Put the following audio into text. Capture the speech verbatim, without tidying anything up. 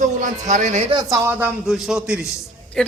তো উলান ছাড়ে না, এটা চাওয়া দাম দুইশো তিরিশ। এটা।